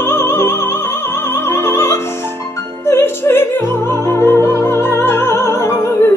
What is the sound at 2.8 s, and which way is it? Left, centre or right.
Music, left.